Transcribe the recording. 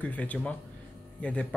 Qu'effectivement, il y a des